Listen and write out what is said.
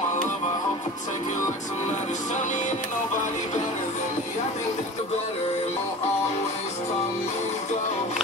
My love, I hope you take it like some medicine. Tell me ain't nobody better than me. I think that the better and won't always come and go.